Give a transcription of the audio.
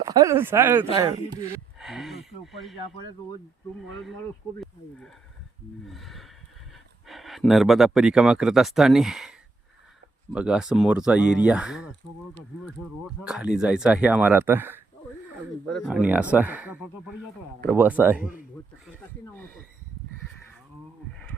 उसके ऊपर ही जा पड़े तो वो तुम मरद मारो, उसको भी। नर्मदा परिक्रमा करत असताना बघा समोरचा एरिया, खाली जायचा आहे आम्हाला आता आणि असा प्रवास आहे.